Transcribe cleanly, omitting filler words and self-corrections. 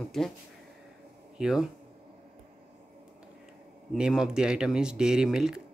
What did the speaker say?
Okay, here name of the item is dairy milk.